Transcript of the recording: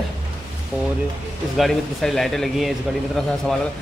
और इस गाड़ी में इतनी सारी लाइटें लगी हैं, इस गाड़ी में इतना सारा सामान लगा।